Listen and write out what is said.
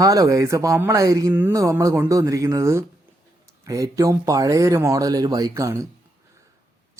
Hello guys, അപ്പോൾ നമ്മളായിരിക്കും ഇന്ന് നമ്മൾ കൊണ്ടുവന്നിരിക്കുന്നത് ഏറ്റവും പഴയൊരു മോഡലൊരു ബൈക്കാണ്.